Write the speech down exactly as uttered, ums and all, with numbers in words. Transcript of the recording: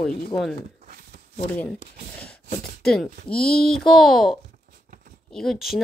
이건 모르겠네. 어쨌든 이거 이거 쥐.